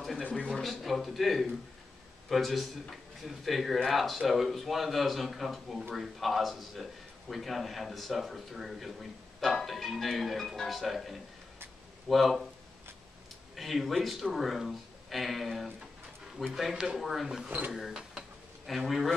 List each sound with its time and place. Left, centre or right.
0.5 s a man's voice: centre
13.6 s a man's voice: centre
17.5 s speech: right
17.7 s a man's voice: centre